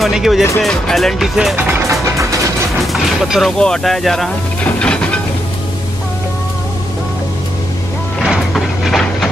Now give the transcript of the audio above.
होने की वजह से L&T से पत्थरों को हटाया जा रहा है।